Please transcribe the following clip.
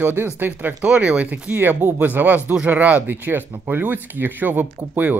Один з тих тракторів, і такі я був би за вас дуже радий, чесно, по-людськи, якщо ви б купили.